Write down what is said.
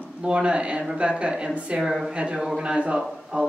Lorna and Rebecca and Sarah had to organize all